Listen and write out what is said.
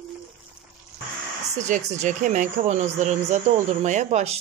Sıcak sıcak hemen kavanozlarımıza doldurmaya başlıyoruz.